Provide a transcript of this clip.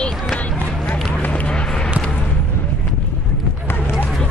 8, 9.